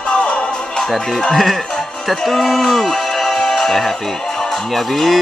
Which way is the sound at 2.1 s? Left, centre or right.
Centre.